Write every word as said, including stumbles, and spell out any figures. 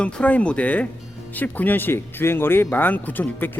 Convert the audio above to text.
프라임 모델 십구 년식 주행거리 만 구천육백.